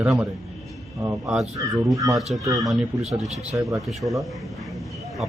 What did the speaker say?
शहरामध्ये आज जो रूट मार्च आहे तो माननीय पोलीस अधीक्षक साहेब राकेश ओला.